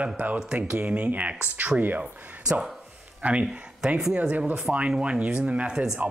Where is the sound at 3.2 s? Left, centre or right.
Right.